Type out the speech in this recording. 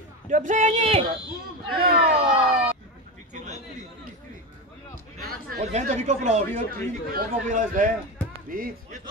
Dobře, Jani! Pojď ven to vykopnout, pojď vylez ven. Víc.